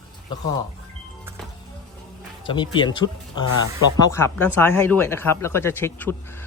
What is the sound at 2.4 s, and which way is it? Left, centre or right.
Speech, centre.